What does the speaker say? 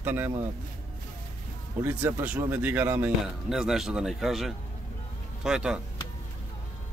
Немаат. Полиција прашуваме, дига рамења, не знае што да ни каже. Тоа е тоа.